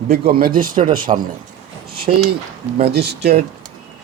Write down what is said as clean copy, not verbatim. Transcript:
বিজ্ঞ ম্যাজিস্ট্রেটের সামনে। সেই ম্যাজিস্ট্রেট।